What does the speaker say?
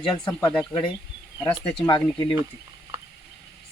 जलसंपदाकडे रस्त्याची मागणी केली होती.